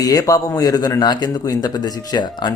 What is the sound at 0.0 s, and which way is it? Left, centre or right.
Speech, left.